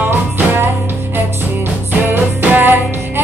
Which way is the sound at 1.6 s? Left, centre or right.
Right.